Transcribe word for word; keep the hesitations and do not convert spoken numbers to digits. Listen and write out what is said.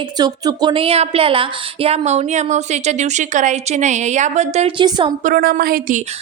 एक चूक चुकूनही आपल्याला या मौनी अमावस्येच्या दिवशी करायची नाही. याबद्दलची संपूर्ण माहिती.